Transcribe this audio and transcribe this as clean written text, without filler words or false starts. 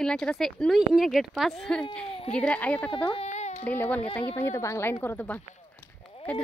ᱪᱮᱫᱟᱜ ᱥᱮ ᱱᱩᱭ ᱤᱧᱟᱹᱜ ᱜᱮᱴ ᱯᱟᱥ ᱜᱤᱫᱽᱨᱟᱹ ᱟᱭᱳ ᱛᱟᱠᱚ ᱫᱚ ᱟᱹᱰᱤ ᱞᱚᱜᱚᱱ ᱜᱮ, ᱛᱟᱺᱜᱤ ᱯᱟᱺᱜᱤ ᱫᱚ ᱵᱟᱝ, ᱞᱟᱭᱤᱱ ᱠᱚᱨᱮ ᱫᱚ ᱵᱟᱝ᱾